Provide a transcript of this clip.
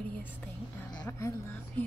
Prettiest thing ever. I love you.